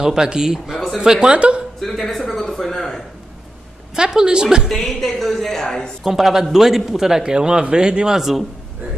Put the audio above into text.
Roupa aqui. Foi quanto? Você não quer nem saber quanto foi, não, é? Vai pro lixo. R$ 82. Comprava duas de puta daquela, uma verde e uma azul. É.